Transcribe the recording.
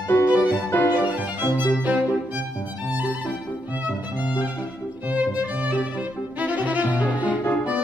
(no speech)